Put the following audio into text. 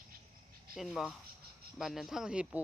เห็นบ่ บัดนั้นทั้งที่ปลูก